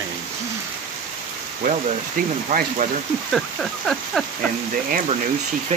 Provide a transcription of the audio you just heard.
Well, the Stephen Price weather and the Amber News, she